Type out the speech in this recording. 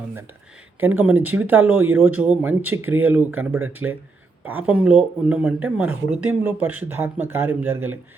ఉందంట. కనుక మన జీవితాల్లో ఈరోజు మంచి క్రియలు కనబడట్లే, పాపంలో ఉన్నామంటే మన హృదయంలో పరిశుద్ధాత్మ కార్యం జరగలే.